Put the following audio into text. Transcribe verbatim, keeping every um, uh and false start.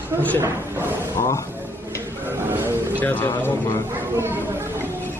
아, 제가 제가 다 정말.